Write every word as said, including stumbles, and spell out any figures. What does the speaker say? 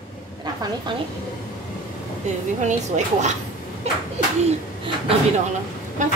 ฝั่งนี้ฝั่งนี้ เออวิวฝั่งนี้สวยกว่า เนาะพี่น้องเนาะมา